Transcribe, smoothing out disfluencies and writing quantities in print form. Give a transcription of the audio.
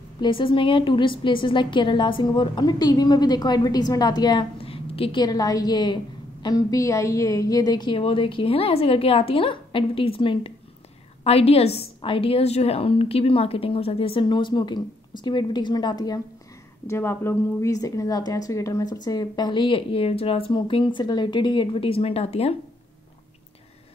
Places में क्या है, tourist places like Kerala, Singapore. हमने टीवी में भी देखो एडवर्टीजमेंट आती है कि केरला आइए, MP आइए, ये देखिए वो देखिए, है ना, ऐसे करके आती है ना advertisement. Ideas, ideas जो है उनकी भी मार्केटिंग हो सकती है, जैसे नो स्मोकिंग, उसकी भी एडवर्टीजमेंट आती है। जब आप लोग मूवीज़ देखने जाते हैं थिएटर में, सबसे पहले ही ये जरा स्मोकिंग से रिलेटेड ही एडवर्टीजमेंट आती है।